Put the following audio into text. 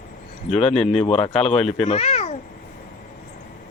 చూడండి ఎన్ని రకాలుగా వెళ్ళిపోయిందో.